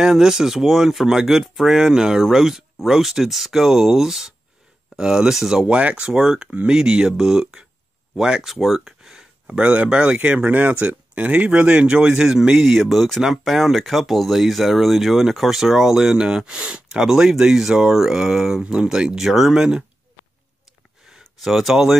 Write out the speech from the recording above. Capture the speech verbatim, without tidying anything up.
And this is one for my good friend, uh, Ro- Roasted Skulls. Uh, this is a waxwork media book. Waxwork. I barely, I barely can pronounce it. And he really enjoys his media books, and I found a couple of these that I really enjoy. And, of course, they're all in, uh, I believe these are, uh, let me think, German. So it's all in.